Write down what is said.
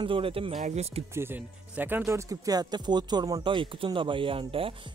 Third అయితే maximum skip చేసేయండి. Second third skip చేస్తే ఫోర్త్ చూడమంటావు ఎక్కుతుందా భయ్యా అంటే.